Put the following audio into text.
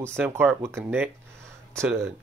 SIM card will connect to the